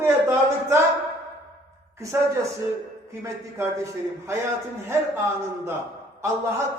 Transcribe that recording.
Veya darlıkta, kısacası kıymetli kardeşlerim, hayatın her anında Allah'a